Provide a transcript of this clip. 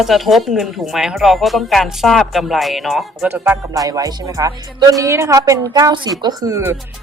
จะทบเงินถูกไหมเราก็ต้องการทราบกำไรเนาะเราก็จะตั้งกำไรไว้ใช่ไหมคะ ตัวนี้นะคะเป็น 90 ก็คือ